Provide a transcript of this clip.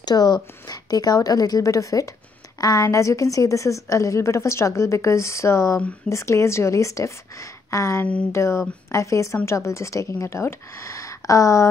take out a little bit of it. And as you can see, this is a little bit of a struggle because this clay is really stiff, and I faced some trouble just taking it out.